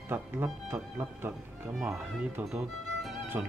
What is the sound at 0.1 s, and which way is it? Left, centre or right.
Speech, right.